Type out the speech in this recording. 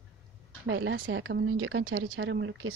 Baiklah, saya akan menunjukkan cara-cara melukis.